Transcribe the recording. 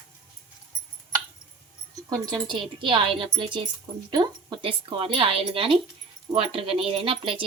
కొంచెం చేతికి oil apply చేసుకుంటూ ఒత్తేసుకోవాలి. ఆయిల్ కానీ వాటర్ కానీ ఏదైనా అప్లై.